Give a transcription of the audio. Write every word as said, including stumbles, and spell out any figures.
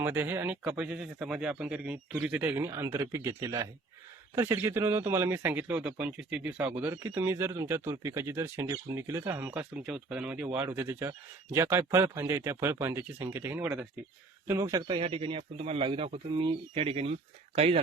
मध्ये आहे आणि कपाशीच्या शेतामध्ये आपण त्या ठिकाणी तुरीचं त्या ठिकाणी आंतरपीक घेतलेलं आहे. तर शेतकरी मित्रांनो, तुम्हाला मी सांगितलं होतं पंचवीस तीस दिवस अगोदर की तुम्ही जर तुमच्या तूर पिकाची जर शेंडी खुडणी केली तर हमखास तुमच्या उत्पादनामध्ये वाढ होते. त्याच्या ज्या काय फळफांद्या आहेत त्या फळफांद्याची संख्या त्या ठिकाणी वाढत असते. तुम्ही बघू शकता, ह्या ठिकाणी आपण तुम्हाला लाईव्ह दाखवतो. मी त्या ठिकाणी काही.